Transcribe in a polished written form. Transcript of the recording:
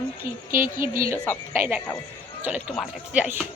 কি কে কী দিল সবটাই দেখাবো। চলো একটু মার কাছে যাই।